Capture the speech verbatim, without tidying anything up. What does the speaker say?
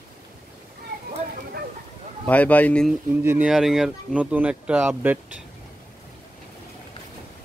ভাই ভাই ইঞ্জিনিয়ারিংয়ের নতুন একটা আপডেট।